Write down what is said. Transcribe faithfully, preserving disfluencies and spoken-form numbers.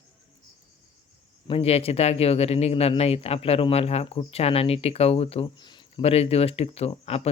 म्हणजे याचे धागे वगैरे निघणार नाहीत. आपला रुमाल हा खूप छान आणि टिकाऊ होतो, बरेच दिवस टिकतो. आपण.